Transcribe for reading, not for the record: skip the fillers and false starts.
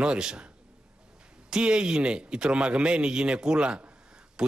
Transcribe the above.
Γνώρισα. Τι έγινε η τρομαγμένη γυναικούλα που